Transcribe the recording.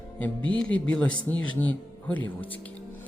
Білі білосніжні голівудські.